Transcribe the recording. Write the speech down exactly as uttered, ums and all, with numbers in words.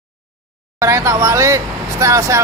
Barangnya tak walik, style sel.